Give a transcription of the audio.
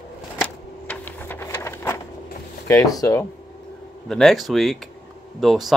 Okay, so the next week, the